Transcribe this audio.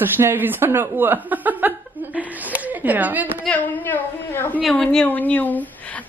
So schnell wie so eine Uhr. Ja. Niu, niu, niu.